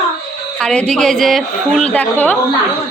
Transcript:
আর এদিকে যে ফুল দেখো।